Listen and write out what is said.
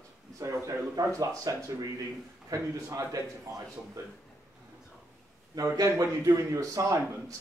You say, okay, look out to that centre reading, can you just identify something? Now again, when you're doing your assignment,